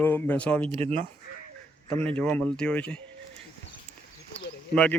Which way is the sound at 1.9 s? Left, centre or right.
Centre.